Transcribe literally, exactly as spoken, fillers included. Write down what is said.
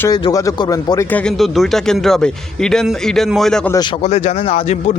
যোগাযোগ করবেন। পরীক্ষা কিন্তু দুইটা কেন্দ্রে হবে। ইডেন ইডেন মহিলা কলেজ সকলে জানেন, আজিমপুর।